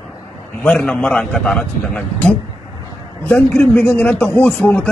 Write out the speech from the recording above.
Marna mara an kata na tinda ngani tu. Langiri me nga nan ta ho sorono.